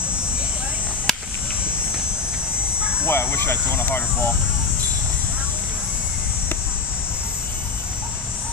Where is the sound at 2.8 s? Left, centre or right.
Right.